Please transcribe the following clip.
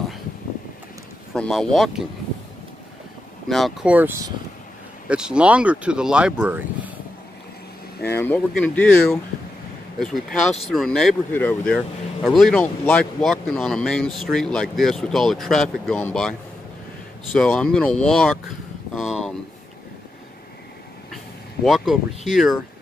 From my walking. Now, of course, it's longer to the library. And what we're going to do is we pass through a neighborhood over there. I really don't like walking on a main street like this with all the traffic going by. So I'm going to walk over here.